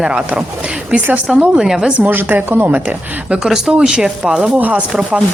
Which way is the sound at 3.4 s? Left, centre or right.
Centre.